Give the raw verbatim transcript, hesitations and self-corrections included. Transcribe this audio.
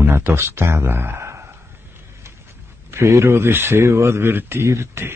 Una tostada. Pero deseo advertirte.